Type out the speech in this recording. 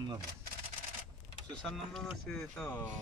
ସୁଶାନ୍ତ ନନ୍ଦ ସେ ତ।